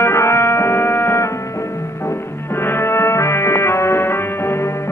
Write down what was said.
(no speech)